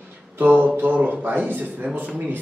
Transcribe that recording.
Todos los países tenemos un ministerio.